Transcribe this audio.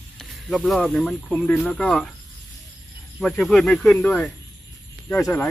รอบๆเนี่ยมันคลุมดินแล้วก็ วัชพืชไม่ขึ้นด้วย ย่อยสลาย